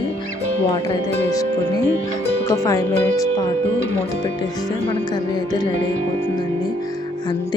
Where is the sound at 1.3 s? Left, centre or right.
Centre.